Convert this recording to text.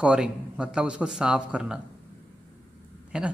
मतलब उसको साफ करना, है ना।